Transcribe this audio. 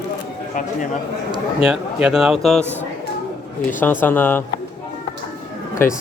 Patrz, nie ma. Nie, jeden autos i szansa na case.